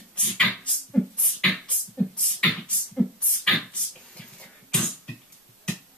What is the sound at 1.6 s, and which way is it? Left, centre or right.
Beatboxing, left.